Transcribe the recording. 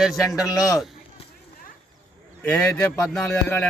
సెంటర్లో ఏదైతే 14 ఎకరాల.